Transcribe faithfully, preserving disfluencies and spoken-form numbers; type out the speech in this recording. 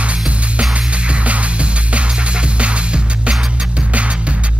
(no speech)